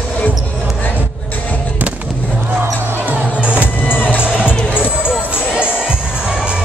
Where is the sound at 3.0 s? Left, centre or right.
Right.